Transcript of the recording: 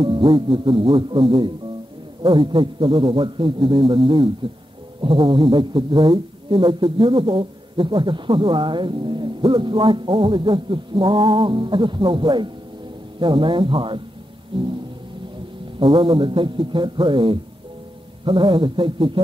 Greatness and worth from thee. Oh, he takes the little, what seems to be minute. Oh, he makes it great. He makes it beautiful. It's like a sunrise. It looks like only just as small as a snowflake in a man's heart. A woman that thinks she can't pray. A man that thinks he can't.